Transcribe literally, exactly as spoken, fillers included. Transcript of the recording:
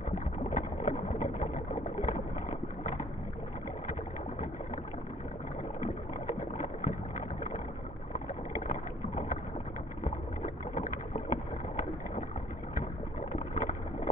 (no speech)